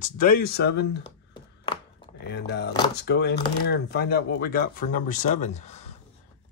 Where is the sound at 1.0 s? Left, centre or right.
Centre.